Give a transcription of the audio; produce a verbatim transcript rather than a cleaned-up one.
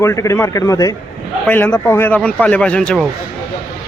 गोलटेकडी मार्केटमध्ये. पहिल्यांदा पाहूयात आपण पालेभाज्यांचे भाव.